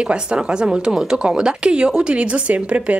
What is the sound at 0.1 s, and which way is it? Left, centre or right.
Speech, centre.